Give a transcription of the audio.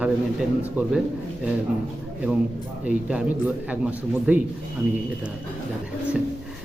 Maintenance করবে এবং এইটা আমি 1 মাসের মধ্যেই আমি এটা যাচ্ছে।